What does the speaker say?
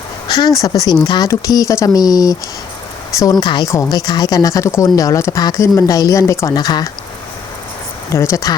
ห้างสรรพสินค้าทุกที่ก็จะมี โซนขายของคล้ายๆกันนะคะ ทุกคนเดี๋ยวเราจะพาขึ้นบันไดเลื่อนไปก่อนนะคะ เดี๋ยวเราจะถ่าย